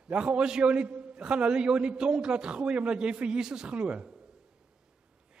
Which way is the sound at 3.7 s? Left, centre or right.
Right.